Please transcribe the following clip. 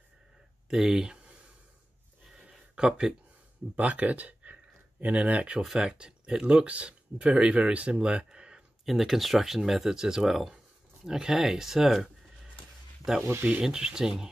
the cockpit bucket. And in actual fact, it looks very, very similar in the construction methods as well. Okay, so that would be interesting.